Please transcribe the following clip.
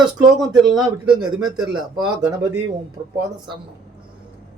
ஸ்லோகம் தெரியலனா விட்டுடுங்க, எதுவுமே தெரியல. அப்பா கணபதி உன் பொற்பாதம் சரணம்.